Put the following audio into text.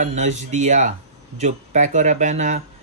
नजदिया, जो पैको रबाना।